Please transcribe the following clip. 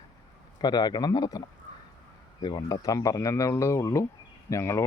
പരാഗണം നടത്തണം. ഇത് കൊണ്ടെത്താൻ പറഞ്ഞെന്നുള്ളതേ ഉള്ളൂ. ഞങ്ങൾ.